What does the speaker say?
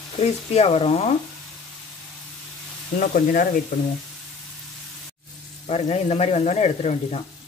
கிறிஸ்பியாக வரும். இன்னும் கொஞ்ச நேரம் வெயிட் பண்ணுவோம். பாருங்கள், இந்த மாதிரி வந்தோடனே எடுத்துட வேண்டியதான்.